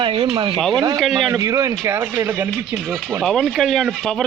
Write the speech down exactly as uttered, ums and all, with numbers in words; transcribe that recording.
మనకి Pawan Kalyan heroine character ఇలా కనిపించింది చూసుకోండి. పవన్ కళ్యాణ్ పవర్.